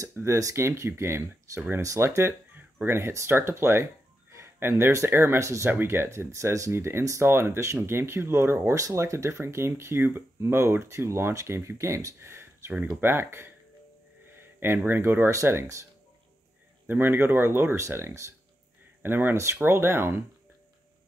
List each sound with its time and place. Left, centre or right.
0.1 s speech: right
2.5 s a sound: right
3.3 s speech: right
4.3 s a sound: right
4.9 s speech: right
5.4 s speech: right
5.7 s speech: right
6.7 s speech: right
12.2 s a sound: right
13.0 s speech: right
14.3 s a sound: right
15.0 s speech: right
16.8 s speech: right
19.0 s speech: right